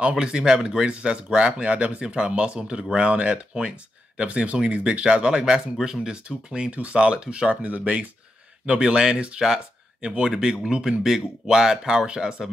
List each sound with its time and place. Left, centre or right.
0.1 s speech: centre
7.6 s speech: right
8.6 s speech: centre